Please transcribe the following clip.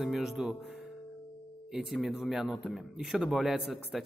Между этими двумя нотами. Еще добавляется, кстати,